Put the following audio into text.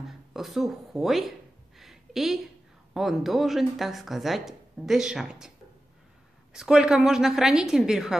сухой, и он должен, так сказать, дышать. Сколько можно хранить имбирь в